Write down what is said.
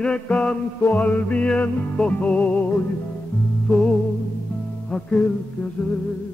Canto al viento soy, soy aquel que ayer.